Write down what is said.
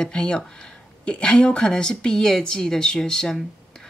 朋友，也很有可能是毕业季的学生。